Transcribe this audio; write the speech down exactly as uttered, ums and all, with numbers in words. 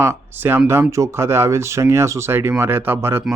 શ્યામધામ ચોક ખાતે આવેલ સંજ્ઞા સોસાયટીમાં રહેતા ભરત.